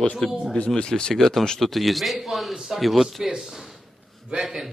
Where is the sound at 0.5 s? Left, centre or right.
Left.